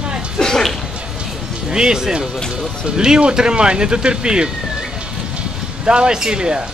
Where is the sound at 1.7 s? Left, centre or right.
Centre.